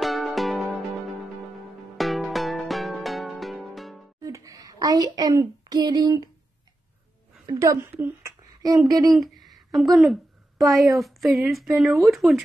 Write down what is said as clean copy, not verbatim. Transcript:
I'm going to buy a fidget spinner. Which one